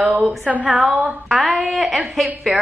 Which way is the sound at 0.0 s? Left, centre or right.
Right.